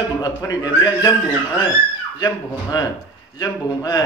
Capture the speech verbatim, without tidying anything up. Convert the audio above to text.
الأطفال الأبرياء ذنبهم آه ذنبهم آه ذنبهم آه.